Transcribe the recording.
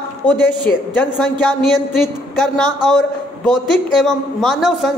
उद्देश्य जनसंख्या नियंत्रित करना और भौतिक एवं मानव।